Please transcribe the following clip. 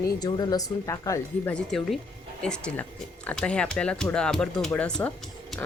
आणि जेवढं लसूण टाकाल ही भाजी तेवढी टेस्टी लागते. आता हे आपल्याला थोडं आबडधोबड असं.